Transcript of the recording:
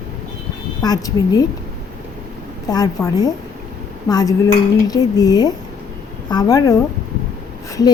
5 minute. তারপরে মাছগুলো উল্টে দিয়ে আবারও।